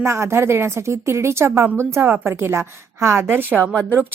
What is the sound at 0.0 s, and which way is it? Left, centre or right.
Speech, right.